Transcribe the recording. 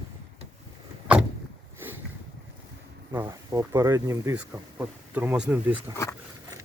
По переднім дискам, по тормозним дискам.